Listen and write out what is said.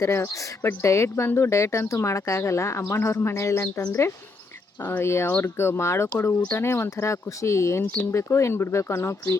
ಥರ. But diet ಬಂದು diet ಅಂತೂ ಮಾಡೋಕ್ಕಾಗಲ್ಲ. ಅಮ್ಮನವ್ರ ಮನೇಲಿ ಅಂತಂದರೆ ಅವ್ರಿಗೆ ಮಾಡೋ ಕೊಡೋ ಊಟನೇ ಒಂಥರ ಖುಷಿ. ಏನು ತಿನ್ನಬೇಕು ಏನು ಬಿಡಬೇಕು ಅನ್ನೋ ಫ್ರೀ.